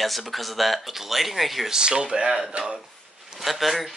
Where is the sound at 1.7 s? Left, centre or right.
Centre.